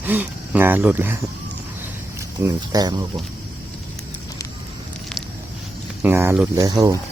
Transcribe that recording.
งาหลุดแล้ว หนึ่งแต้มครับผม งาหลุดแล้วครับผม